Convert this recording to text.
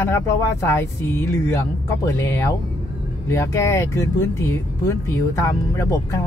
นะครับ เพราะว่าสายสีเหลืองก็เปิดแล้ว เหลือแค่คืนพื้นผิวทำระบบข้าง